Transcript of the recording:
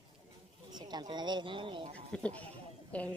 చుట్టంపులో తెలిసింది. ఏం?